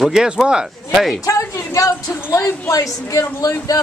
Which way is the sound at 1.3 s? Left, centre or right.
Left.